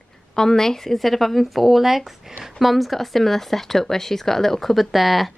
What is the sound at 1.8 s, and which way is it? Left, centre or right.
A woman's voice, centre.